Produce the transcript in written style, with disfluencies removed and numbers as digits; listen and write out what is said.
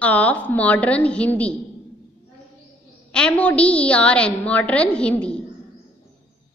Of Modern Hindi. MODERN, Modern Hindi.